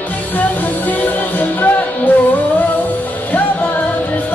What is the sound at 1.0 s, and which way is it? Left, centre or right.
Music, left.